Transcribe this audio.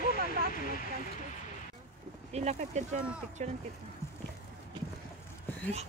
Ilakad ka dyan. Picturean kita.